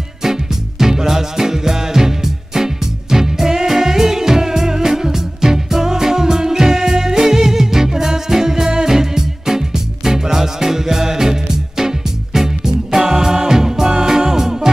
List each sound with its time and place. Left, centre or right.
0.2 s music: centre